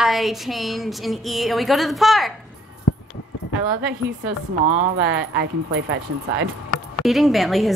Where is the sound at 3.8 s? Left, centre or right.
Centre.